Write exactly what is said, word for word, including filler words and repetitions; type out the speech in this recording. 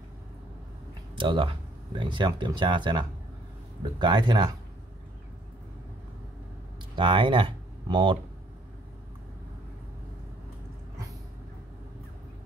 Đâu rồi, để anh xem kiểm tra xem nào. Được cái thế nào. Cái này, một.